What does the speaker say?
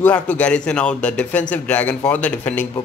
You have to garrison out the defensive dragon for the defending.